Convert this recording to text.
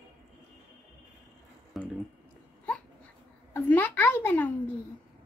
अब मैं आई बनाऊंगी।